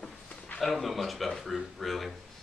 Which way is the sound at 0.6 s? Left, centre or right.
Centre.